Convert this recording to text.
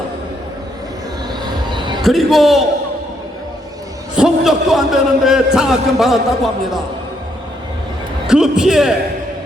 그리고 성적도 안 되는데 장학금 받았다고 합니다. 그 피해.